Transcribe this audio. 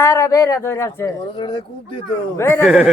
বেরা ধরে আছে। খুব দিত। বেরা।